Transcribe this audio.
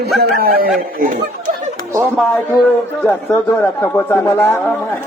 ओ my, तू जास्त जोरात नको. तुम्हाला.